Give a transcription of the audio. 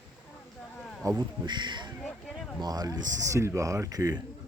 Avutmuş Mahallesi Silbahar Köyü.